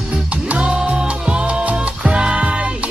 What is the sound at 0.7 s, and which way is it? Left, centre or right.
Music, right.